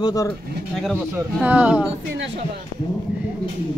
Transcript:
বছর 11 বছর। হ্যাঁ।